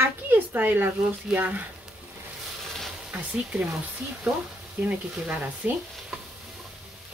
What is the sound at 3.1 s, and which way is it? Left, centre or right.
Speech, right.